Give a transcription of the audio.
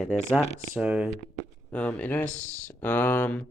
There's that. So, anyways,